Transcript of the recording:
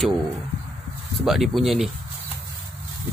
Sebab dia punya ni.